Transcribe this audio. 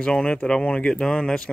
On it that I want to get done. That's